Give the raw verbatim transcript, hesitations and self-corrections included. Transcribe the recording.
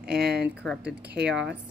and Corrupted Chaos.